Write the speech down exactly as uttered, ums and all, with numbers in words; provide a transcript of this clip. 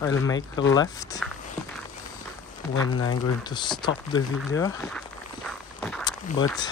I'll make a left when I'm going to stop the video, but.